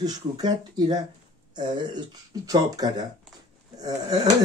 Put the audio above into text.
کرد ایره چاپ کرده.